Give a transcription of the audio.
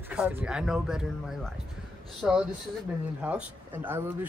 I know better in my life. So this is a Minion house, and I will be